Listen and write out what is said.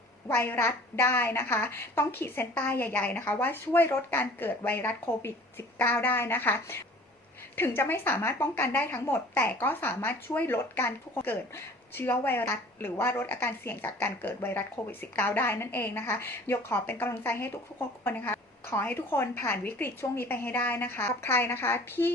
ไวรัสได้นะคะ ต้องขีดเส้นใต้ใหญ่ ๆนะคะ ว่าช่วยลดการเกิดไวรัสโควิด-19 ได้นะคะ ถึงจะไม่สามารถป้องกันได้ทั้งหมด แต่ก็สามารถช่วยลดการเกิดเชื้อไวรัส หรือว่าลดอาการเสี่ยงจากการเกิดไวรัสโควิด-19 ได้นั่นเองนะคะยกขอเป็นกำลังใจให้ทุกๆคนนะคะ ขอให้ทุกคนผ่านวิกฤตช่วงนี้ไปให้ได้นะคะใครนะคะที่